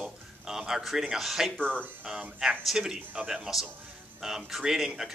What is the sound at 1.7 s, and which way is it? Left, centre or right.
Speech, right.